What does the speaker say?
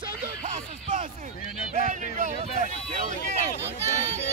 Passes, passes. There you go. That's how you kill the game.